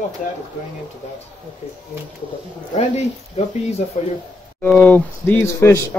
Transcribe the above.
Of that is going into that. Okay, into the guppy. Randy, guppies are for you. So these fish